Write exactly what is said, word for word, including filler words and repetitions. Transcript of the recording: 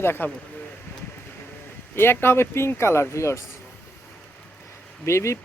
দেখাবো। এই একটা হবে pink colour viewers, baby.